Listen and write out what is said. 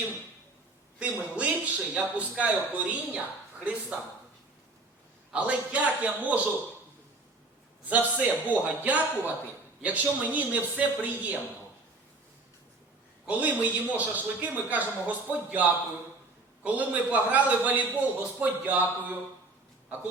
Тим глибше я пускаю коріння в Христа. Але як я можу за все Бога дякувати, якщо мені не все приємно? Коли ми їмо шашлики, ми кажемо: "Господь, дякую". Коли ми пограли в волейбол, "Господь, дякую". А коли